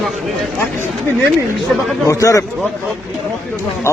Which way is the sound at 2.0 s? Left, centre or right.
Left.